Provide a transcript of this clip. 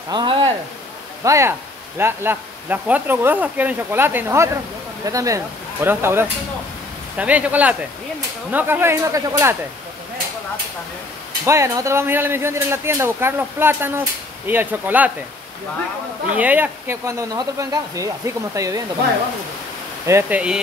Vamos a ver. Vaya, las cuatro gruesas quieren chocolate y nosotros. Yo también. Por eso está grueso. ¿También chocolate? No café, sino que chocolate. Chocolate también. Vaya, nosotros vamos a ir a la misión de ir a la tienda a buscar los plátanos y el chocolate. Y ellas que cuando nosotros vengamos, sí, así como está lloviendo. Vaya, vamos. Y